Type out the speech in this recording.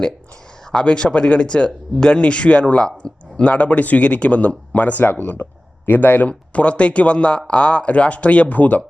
അപേക്ഷ പരിഗണിച്ച് gun issue ചെയ്യാനുള്ള നടപടി സ്വീകരിക്കുമെന്നും മനസ്സിലാക്കുന്നുണ്ട്. എന്തായാലും പുറത്തേക്ക് വന്ന ആ രാഷ്ട്രീയ ഭൂതം.